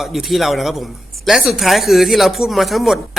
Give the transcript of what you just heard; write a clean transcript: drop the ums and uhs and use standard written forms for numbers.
อยู่ที่เรานะครับผม และสุดท้ายคือที่เราพูดมาทั้งหมด